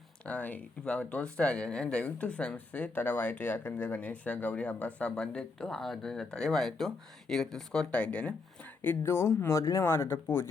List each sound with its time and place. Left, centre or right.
0.3 s speech: left
8.8 s speech: left
9.1 s speech: left